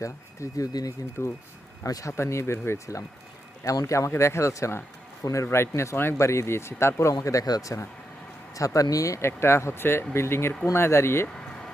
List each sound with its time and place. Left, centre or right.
0.0 s speech: left
1.2 s speech: left